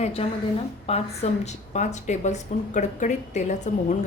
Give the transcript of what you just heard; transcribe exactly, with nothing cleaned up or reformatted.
याच्यामध्ये ना पाच चमचे पाच टेबलस्पून कडकडीत तेलाचं मोहन.